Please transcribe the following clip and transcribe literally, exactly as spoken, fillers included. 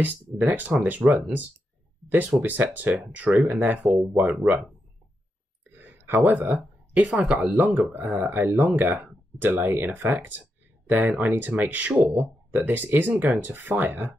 This, the next time this runs, this will be set to true and therefore won't run. However, if I've got a longer, uh, a longer delay in effect, then I need to make sure that this isn't going to fire.